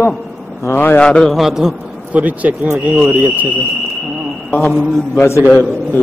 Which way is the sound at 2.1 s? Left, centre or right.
Right.